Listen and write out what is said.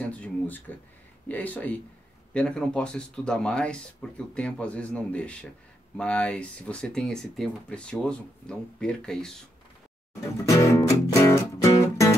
De música. E é isso aí. Pena que eu não posso estudar mais, porque o tempo às vezes não deixa. Mas se você tem esse tempo precioso, não perca isso.